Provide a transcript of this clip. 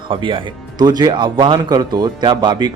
हवी आहे. तो जे आवाहन करतो त्या बाबी.